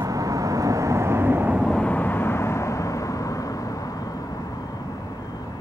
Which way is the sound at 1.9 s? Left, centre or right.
Left.